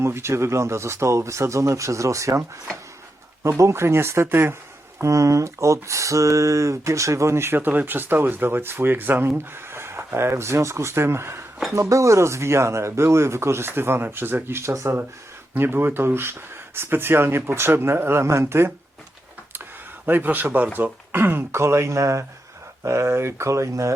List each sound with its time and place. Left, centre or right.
0.0 s speech: right
3.6 s speech: right
4.9 s speech: right
11.7 s speech: right
20.1 s speech: right